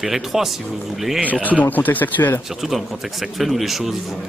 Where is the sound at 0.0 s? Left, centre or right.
Centre.